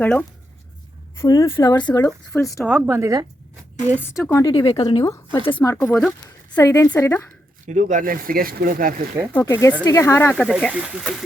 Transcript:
Full ಫ್ಲವರ್ಸ್ಗಳು full stack ಬಂದಿದೆ. ಎಷ್ಟು quantity ಬೇಕಾದರೂ ನೀವು ಪರ್ಚೇಸ್ ಮಾಡ್ಕೋಬೋದು. ಸರ್, ಇದೇನು ಸರ್ ಇದು? ಇದು ಗಾರ್ಲೆಂಡ್ಸ್, ಗೆಸ್ಟ್ಗಳು ಹಾಕಕ್ಕೆ. ಓಕೆ, ಗೆಸ್ಟಿಗೆ ಹಾರ ಹಾಕೋದಕ್ಕೆ.